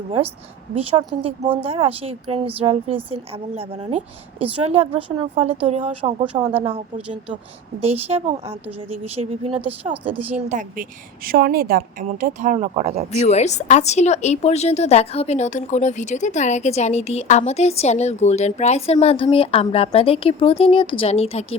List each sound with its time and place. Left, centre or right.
0.8 s a woman's voice: right
9.8 s a woman's voice: centre
10.5 s a woman's voice: right
13.2 s a woman's voice: left